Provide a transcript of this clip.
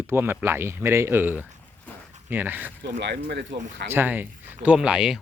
ท่วมแบบไหลไม่ได้ เนี่ยนะ ท่วมไหลไม่ได้ท่วมขัง ใช่ ท่วมไหล